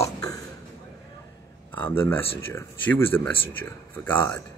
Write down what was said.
I'm the messenger. She was the messenger for God.